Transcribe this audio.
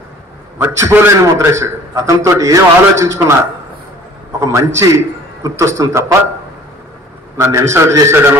మర్చిపోలేని ముద్రేశాడు. అతనితో ఏం ఆలోచించుకున్నా ఒక మంచి గుర్తొస్తుంది తప్ప నన్ను ఇన్సల్ట్ చేశాడనో.